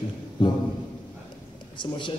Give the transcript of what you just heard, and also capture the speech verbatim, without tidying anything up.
Um, so Moshe.